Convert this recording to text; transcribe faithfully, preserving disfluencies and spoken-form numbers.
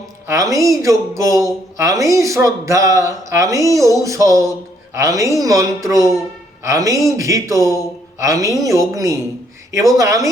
আমি যজ্ঞ, আমি শ্রদ্ধা, আমি ঔষধ, আমি মন্ত্র, আমি ঘৃত, আমি অগ্নি এবং আমি।